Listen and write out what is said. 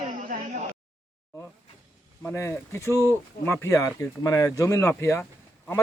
মানে কিছু মাফিয়া আর কি, মানে জমি মাফিয়া।